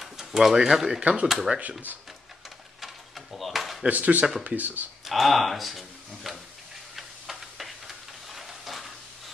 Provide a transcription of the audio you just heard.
Well, it comes with directions. Hold on. It's two separate pieces. Ah, I see. Okay.